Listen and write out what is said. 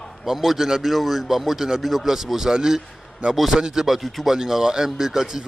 Bambote na bino, bambote na bino place bozali. Nabosani te bato tu balingaka MBK TV.